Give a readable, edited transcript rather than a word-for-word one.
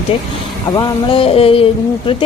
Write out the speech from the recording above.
അപ്പോൾ നമ്മൾ പ്രത്യേകിച്ച്.